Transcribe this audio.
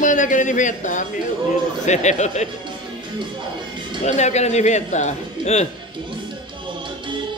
Manel querendo inventar, meu Deus do céu. Manel querendo inventar.